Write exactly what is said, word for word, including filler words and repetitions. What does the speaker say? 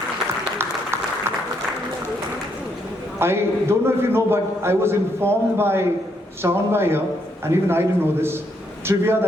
I don't know if you know, but I was informed by Shravan Bhai here, and even I didn't know this, trivia.